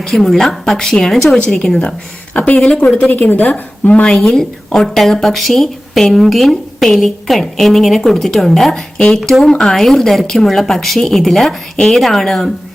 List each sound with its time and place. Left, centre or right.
0.0 s speech: centre
2.3 s a woman's voice: left
2.6 s speech: centre
3.1 s a woman's voice: left
4.0 s a woman's voice: centre